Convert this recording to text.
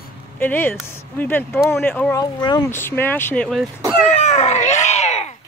It is. We've been throwing it all around, smashing it with.